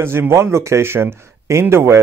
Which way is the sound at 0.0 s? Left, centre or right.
Right.